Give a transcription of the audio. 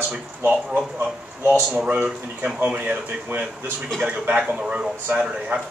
Last week, loss on the road, then you come home and you had a big win. This week you got to go back on the road on Saturday. How